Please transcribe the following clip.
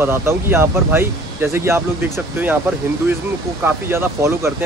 बताता हूँ कि यहाँ पर भाई जैसे कि आप लोग देख सकते हो यहाँ पर हिंदुइज्म को काफ़ी ज़्यादा फॉलो करते हैं।